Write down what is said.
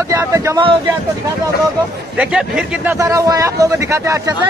यहाँ पे जमा हो गया, आपको दिखाते हैं आप लोगों को। देखिए भीड़ कितना सारा हुआ है, आप लोगों को दिखाते हैं अच्छे से।